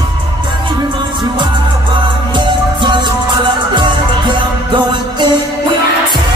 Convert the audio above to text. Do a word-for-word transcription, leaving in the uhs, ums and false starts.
Let me remind you why, why, yeah, yeah, yeah, I'm going in.